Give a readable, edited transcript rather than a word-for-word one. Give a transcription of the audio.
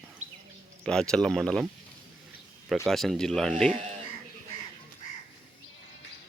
రాచర్ల మండలం, ప్రకాశం జిల్లా అండి.